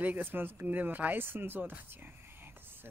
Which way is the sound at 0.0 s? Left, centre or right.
Right.